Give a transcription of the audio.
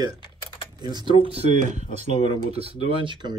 Инструкции, основы работы с одуванчиком.